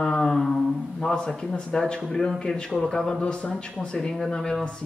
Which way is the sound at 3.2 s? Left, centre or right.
Left.